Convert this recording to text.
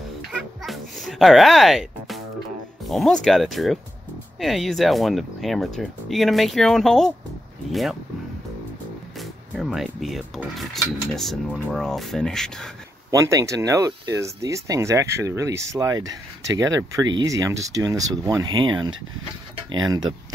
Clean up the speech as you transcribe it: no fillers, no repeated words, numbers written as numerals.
All right. Almost got it through. Yeah, use that one to hammer through. You gonna make your own hole? Yep. There might be a bolt or two missing when we're all finished. One thing to note is these things actually really slide together pretty easy. I'm just doing this with one hand, and the